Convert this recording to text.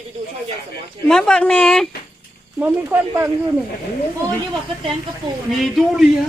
มาเบิ่งแน่ มันมีคนเบิ่งอยู่นี่ โอ้ยนี่บอกป้าแตนกระปู มีทุเรีย